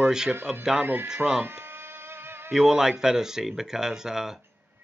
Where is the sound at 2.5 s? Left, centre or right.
Centre.